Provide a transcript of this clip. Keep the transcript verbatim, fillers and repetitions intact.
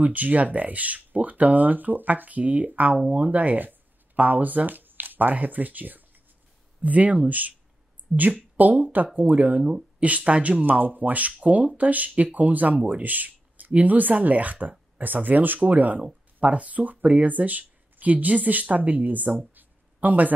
Dia dez. Portanto, aqui a onda é pausa para refletir. Vênus, de ponta com Urano, está de mal com as contas e com os amores. E nos alerta, essa Vênus com Urano, para surpresas que desestabilizam ambas.